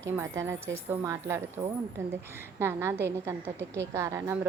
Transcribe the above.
మర్దన చేస్తూ మాట్లాడుతూ ఉంటుంది. నాన్న, దీనికంతటికీ కారణం.